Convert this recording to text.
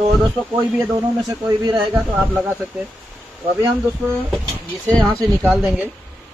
तो दोस्तों कोई भी दोनों में से कोई भी रहेगा तो आप लगा सकते हैं। तो अभी हम दोस्तों इसे यहाँ से निकाल देंगे।